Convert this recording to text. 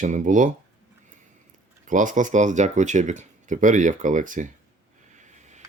Ще не було. Клас, клас, клас, дякую, Чебік. Тепер є в колекції.